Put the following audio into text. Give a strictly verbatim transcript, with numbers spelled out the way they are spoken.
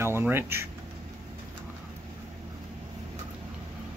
Allen wrench.